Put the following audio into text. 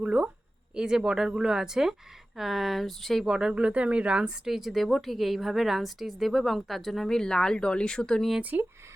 এই যে বর্ডারগুলো আছে সেই বর্ডারগুলোতে আমি রান স্টিচ দেবো, ঠিক এইভাবে রান স্টিচ দেবো এবং তার জন্য আমি লাল ডলি সুতো নিয়েছি।